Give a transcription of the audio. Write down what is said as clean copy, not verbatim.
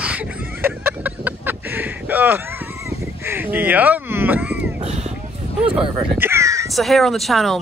Oh, yum! That was quite refreshing. So here on the channel,